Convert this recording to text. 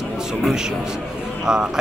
Solutions.